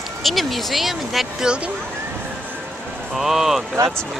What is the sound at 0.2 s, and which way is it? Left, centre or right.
Speech, centre.